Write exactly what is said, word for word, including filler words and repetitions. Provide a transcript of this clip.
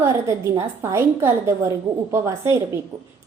ವಾರದ ದಿನ ಸಾಯಂಕಾಲದವರೆಗೂ ಉಪವಾಸ ಇರಬೇಕು.